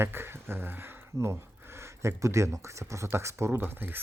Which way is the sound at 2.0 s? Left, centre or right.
Right.